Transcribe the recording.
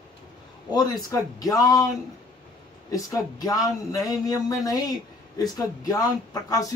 और इसका ज्ञान नए नियम में नहीं, इसका ज्ञान प्रकाशित।